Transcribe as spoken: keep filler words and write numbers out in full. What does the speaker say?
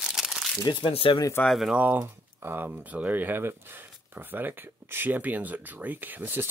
We did spend seventy-five in all. Um, so there you have it. Prophetic Champions Drake. This is